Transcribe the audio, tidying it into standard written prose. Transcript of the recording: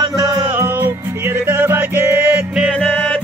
Ертіп әкет мені.